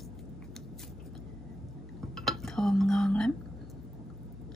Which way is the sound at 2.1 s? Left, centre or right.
Centre.